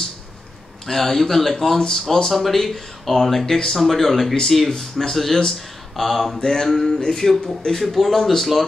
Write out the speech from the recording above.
You can like call somebody or like text somebody or like receive messages. Then if you pull down the slot,